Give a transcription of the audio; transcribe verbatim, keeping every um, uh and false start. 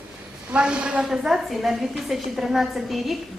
В плані приватизації на дві тисячі тринадцятий рік.